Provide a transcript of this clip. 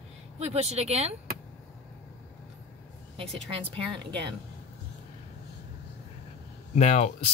If we push it again, makes it transparent again. Now,